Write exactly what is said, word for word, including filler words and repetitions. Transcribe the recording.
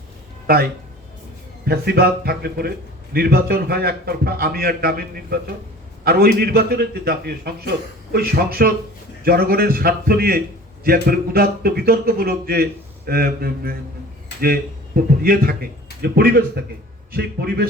তাই ফ্যাসিবাদ থাকলে পরে নির্বাচন হয় একতরফা, আমি আর ডামের নির্বাচন। আর ওই নির্বাচনের যে জাতীয় সংসদ, ওই সংসদ জনগণের স্বার্থ নিয়ে যে একবারে উদাত্ত বিতর্কমূলক যে যে ইয়ে থাকে, যে পরিবেশ থাকে, সেই পরিবেশ।